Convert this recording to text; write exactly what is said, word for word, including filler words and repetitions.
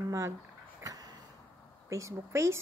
Mag Facebook face.